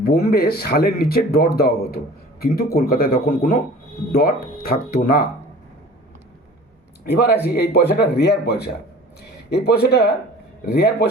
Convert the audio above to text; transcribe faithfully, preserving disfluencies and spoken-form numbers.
বোম্বে সালের নিচে ডট দেওয়া হতো, কিন্তু কলকাতায় তখন কোনো ডট থাকতো না। এবার আসি এই পয়সাটা রেয়ার পয়সা। এই পয়সাটা রেয়ার পয়সা।